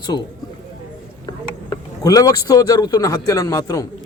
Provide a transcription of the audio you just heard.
కులవక్షతో జరుగుతున్న హత్యలను మాత్రం.